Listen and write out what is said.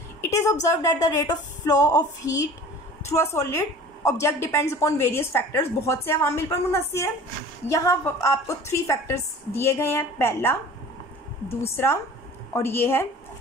It is observed that the rate of flow of heat through a solid object depends upon various factors. बहुत से अवामिल पर मुनहसिर है। यहाँ आपको 3 फैक्टर्स दिए गए हैं, पहला, दूसरा और ये है।